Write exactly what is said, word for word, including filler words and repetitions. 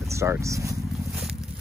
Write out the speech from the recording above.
It starts.